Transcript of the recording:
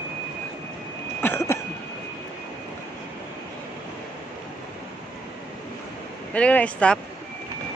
Pwede ko na stop?